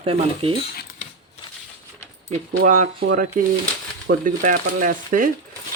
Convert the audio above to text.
మనకి ఎక్కువ ఆకుకూరకి కొద్దిగా పేపర్లు వేస్తే.